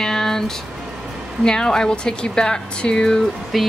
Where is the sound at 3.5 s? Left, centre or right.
Centre.